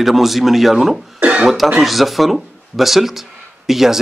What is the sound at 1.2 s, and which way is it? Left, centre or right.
Cough, right.